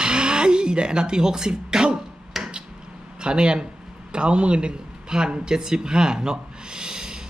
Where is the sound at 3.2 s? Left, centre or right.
Right.